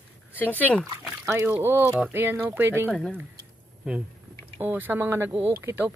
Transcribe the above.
Sing-sing. Ay, oo. Oh. Ayan, oh, pwedeng. Ay, na. Oh, sa mga nag-uukit, oh.